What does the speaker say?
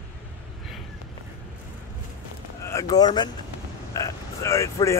Gorman. Sorry, it's pretty